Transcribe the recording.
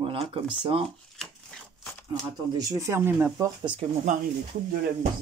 Voilà, comme ça. Alors attendez, je vais fermer ma porte parce que mon mari il écoute de la musique.